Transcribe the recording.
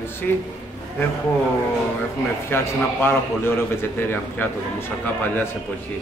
Νησί. Έχουμε φτιάξει ένα πάρα πολύ ωραίο vegetarian πιάτο, το μουσακά παλιάς εποχής.